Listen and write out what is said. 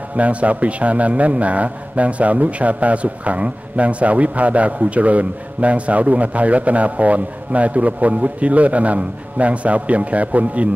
นางสาวปริชานันแน่นหนา นางสาวนุชาตาสุขขัง นางสาววิภาดาคูเจริญ นางสาวดวงไทยรัตนาพร นายตุลพลวุฒิเลิศอนันต์ นางสาวเปี่ยมแขพลอิน